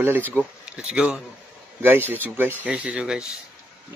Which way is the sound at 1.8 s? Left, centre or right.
Right.